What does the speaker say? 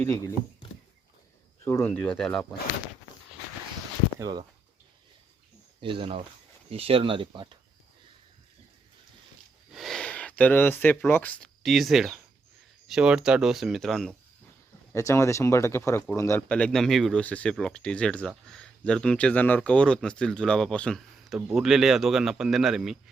गेली गेली, सोडून देऊया त्याला आपण. हे बघा, हे जनावर ही शरणारी पाठ. तर सेफ्लॉक्स TZ शेवटचा डोस मित्रांनो, याच्यामध्ये 100% फरक पडून जाईल. पहिले एकदम हे व्हिडिओ आहे सेफ्लॉक्स TZचा. जर तुमचे जनावर कवर होत नसतील जुलाबापासून तर उरलेले या दोघांना पण देणार आहे मी.